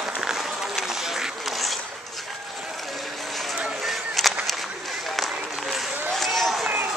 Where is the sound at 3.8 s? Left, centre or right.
Centre.